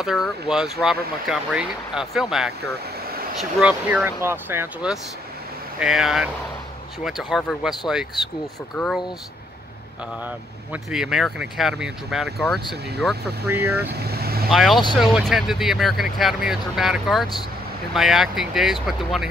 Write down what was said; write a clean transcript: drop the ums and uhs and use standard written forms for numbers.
Was Robert Montgomery, a film actor. She grew up here in Los Angeles, and she went to Harvard Westlake School for Girls, went to the American Academy of Dramatic Arts in New York for 3 years. I also attended the American Academy of Dramatic Arts in my acting days, but the one